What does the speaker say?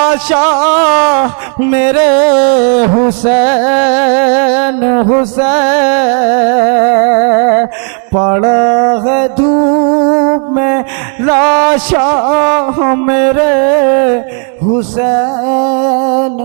लाशा मेरे हुसैन हुसैन, पड़ा है धूप में लाशा मेरे हुसैन।